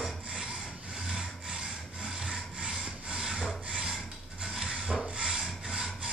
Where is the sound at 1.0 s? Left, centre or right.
Centre.